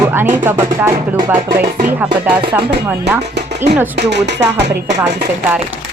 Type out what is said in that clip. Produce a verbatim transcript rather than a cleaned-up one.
ಅನೇಕ ಭಕ್ತಾದಿಗಳು ಭಾಗವಹಿಸಿ ಹಬ್ಬದ ಸಂಭ್ರಮವನ್ನು ಇನ್ನಷ್ಟು ಉತ್ಸಾಹಭರಿತವಾಗಿಸಿದ್ದಾರೆ.